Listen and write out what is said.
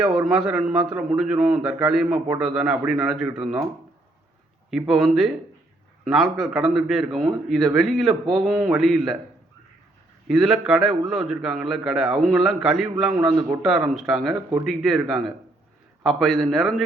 ஒரு மாதம் 2 மாதத்தில் முடிஞ்சிடும், தற்காலிகமாக போட்டது தானே அப்படின்னு நினச்சிக்கிட்டு இருந்தோம். இப்போ வந்து நாட்கள் கடந்துக்கிட்டே இருக்கவும் இதை வெளியில் போகவும் வழி இல்லை. இதில் கடை உள்ளே வச்சுருக்காங்கல்ல கடை, அவங்கெல்லாம் கழிவுலாம் கொண்டாந்து கொட்ட ஆரம்பிச்சிட்டாங்க, கொட்டிக்கிட்டே இருக்காங்க. அப்போ இது நிறைஞ்சு.